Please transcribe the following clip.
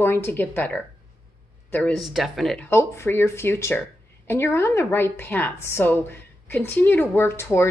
Going to get better. There is definite hope for your future, and you're on the right path, so continue to work towards.